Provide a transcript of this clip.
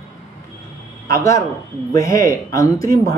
अगर वह अंतरिम।